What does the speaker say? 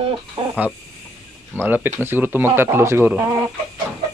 Malapit na siguro ito magtatlo siguro.